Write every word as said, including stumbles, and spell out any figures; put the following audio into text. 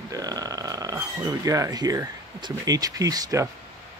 Uh, what do we got here? Some H P stuff.